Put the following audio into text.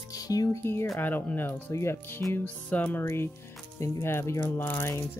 Q here? I don't know. So you have Q, summary, then you have your lines.